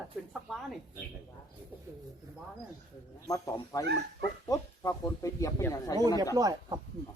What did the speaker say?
เป็นสักว้านี่ โอ้โห เป็นว้าเนี่ย มาต๋อมไฟมันตกปุ๊บ ถ้าคนไปเหยียบไปอย่างใส่ โอ้ เรียบร้อยครับ